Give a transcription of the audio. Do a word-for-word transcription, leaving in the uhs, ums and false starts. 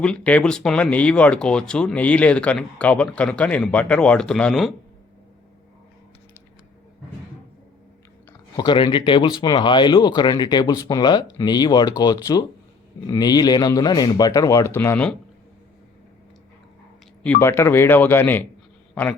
Table స్పూన్ల నెయ్యి వాడుకోవచ్చు. నెయ్యి లేదు కనుక కనుక నేను బటర్ వాడుతున్నాను. ఒక రెండు టేబుల్ స్పూన్ల ఆయిల్, ఒక రెండు టేబుల్ స్పూన్ల నెయ్యి వాడుకోవచ్చు. నెయ్యి లేనందున నేను బటర్ వాడుతున్నాను. ఈ బటర్ వేడవగానే మనం